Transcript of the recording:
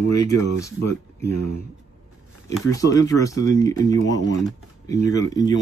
Way it goes. But you know, if you're still interested and you want one, and you